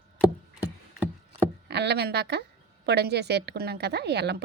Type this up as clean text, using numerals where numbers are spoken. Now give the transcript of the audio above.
అల్లం ఇందాక పొడిని చేసి పెట్టుకున్నాం కదా, ఈ అల్లం.